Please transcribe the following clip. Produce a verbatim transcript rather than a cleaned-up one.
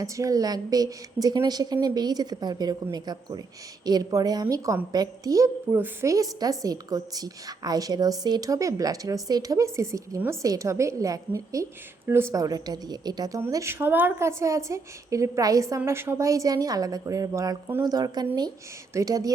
Natural লাগবে, যেখানে সেখানে বেরিয়ে যেতে পারবে এরকম মেকআপ করে। এরপরে আমি কম্প্যাক্ট দিয়ে পুরো ফেসটা সেট করছি। আইশ্যাডো সেট হবে, ব্লাশারও সেট হবে, সিসি ক্রিমও সেট হবে ল্যাকমের এই লুজ পাউডারটা দিয়ে। এটা তো আমাদের সবার কাছে আছে, এর প্রাইস আমরা সবাই জানি, আলাদা করে আর বলার কোনো দরকার নেই। তো এটা দিয়ে।